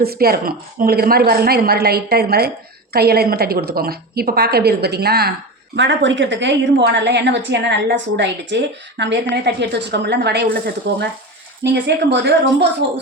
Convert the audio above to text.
கிறிஸ்பியாக இருக்கணும். உங்களுக்கு இது மாதிரி வரலன்னா இது மாதிரி லைட்டாக இது மாதிரி கையெல்லாம் இது மாதிரி தட்டி கொடுத்துக்கோங்க. இப்போ பார்க்க எப்படி இருக்குது பார்த்தீங்களா? வடை பொரிக்கிறதுக்கு இரும்பு வானலில் எண்ணெய் வச்சு எண்ணெய் நல்லா சூடாயிடுச்சு. நம்ம ஏற்கனவே தட்டி எடுத்து வச்சுருக்கோம்ல, அந்த வடையை உள்ளே சேர்த்துக்கோங்க. நீங்கள் சேர்க்கும்போது ரொம்ப